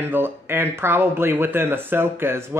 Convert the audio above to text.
And probably within Ahsoka as well.